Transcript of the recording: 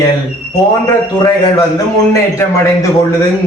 போன்ற துறைகள் வந்து முன்னேற்றம் அடைந்து கொள்ளுது.